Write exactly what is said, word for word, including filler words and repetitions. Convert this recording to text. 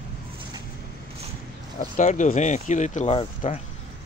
À tarde eu venho aqui, daí te largo, tá?